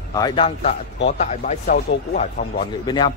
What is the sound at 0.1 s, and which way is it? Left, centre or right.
Speech, centre.